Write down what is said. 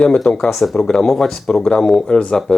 Będziemy tą kasę programować z programu ELSA.